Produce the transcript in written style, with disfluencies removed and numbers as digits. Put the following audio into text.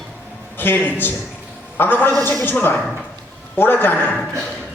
খেয়ে নিচ্ছে। আমরা মনে করছি কিছু নয়, ওরা জানে।